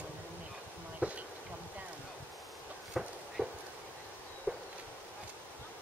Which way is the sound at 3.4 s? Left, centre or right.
Right.